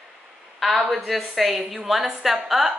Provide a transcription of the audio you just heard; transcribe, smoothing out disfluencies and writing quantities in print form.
I would just say if you want to step up,